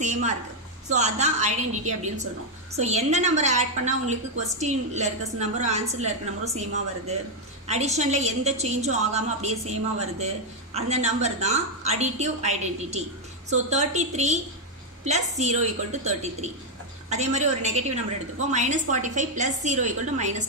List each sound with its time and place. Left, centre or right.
0.0 s a sound: centre
0.8 s a woman's voice: centre
7.6 s a woman's voice: centre